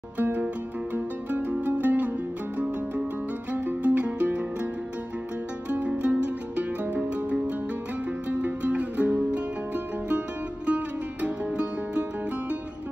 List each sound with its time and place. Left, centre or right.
0.2 s music: right
3.5 s music: right
5.7 s music: right